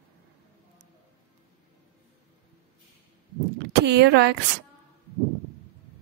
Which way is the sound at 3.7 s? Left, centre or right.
Right.